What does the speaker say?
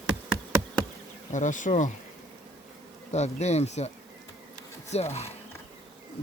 Хорошо. Так, дивимося. Ця.